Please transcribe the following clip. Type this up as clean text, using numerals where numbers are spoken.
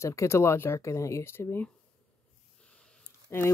It's a lot darker than it used to be. Anyway,